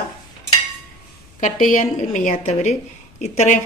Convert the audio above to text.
Cut ചെയ്യാൻ വയ്യാത്തവർ ഇത്രയും.